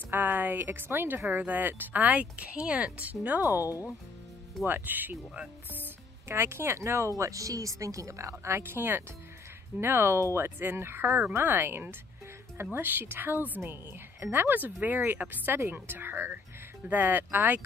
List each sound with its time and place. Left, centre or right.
0.1 s a woman's voice: right
3.6 s speech: left
4.6 s a woman's voice: right